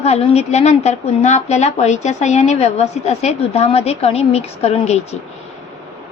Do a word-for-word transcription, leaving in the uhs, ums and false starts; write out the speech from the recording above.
घालून घेतल्यानंतर पुन्हा आपल्याला पळीच्या साहाय्याने व्यवस्थित असे दुधामध्ये कणी मिक्स करून घ्यायची.